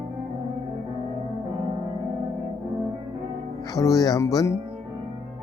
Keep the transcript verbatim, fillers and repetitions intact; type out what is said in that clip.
하루에 한 번.